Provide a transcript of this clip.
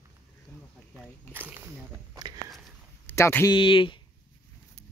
ฉันบ่เข้าใจ มันคือแนวใด เจ้าที่